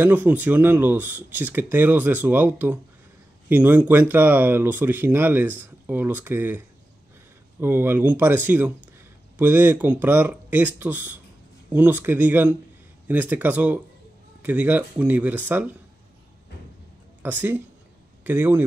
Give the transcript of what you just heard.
Ya no funcionan los chisqueteros de su auto y no encuentra los originales o los que o algún parecido, puede comprar estos, unos que digan, en este caso que diga universal, así, que diga universal.